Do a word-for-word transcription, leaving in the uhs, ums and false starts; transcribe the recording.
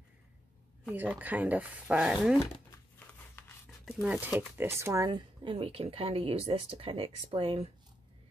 These are kind of fun. I think I'm gonna take this one and we can kind of use this to kind of explain.